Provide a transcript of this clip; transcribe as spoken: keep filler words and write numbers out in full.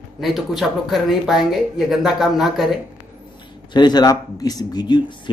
नहीं तो कुछ आप लोग कर नहीं पाएंगे। ये गंदा काम ना करें। चलिए सर, आप इस वीडियो।